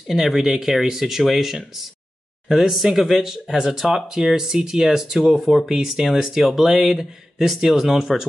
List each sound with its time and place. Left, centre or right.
0.1 s speech: centre